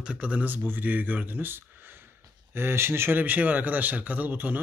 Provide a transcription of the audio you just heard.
Tıkladınız, bu videoyu gördünüz. Şimdi şöyle bir şey var arkadaşlar. Katıl butonu.